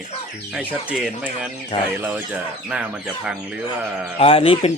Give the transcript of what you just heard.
ให้ชัดเจนไม่งั้นไก่เราจะหน้ามันจะพังหรือว่า อันนี้เป็น